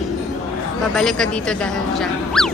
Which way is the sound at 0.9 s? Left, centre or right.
Centre.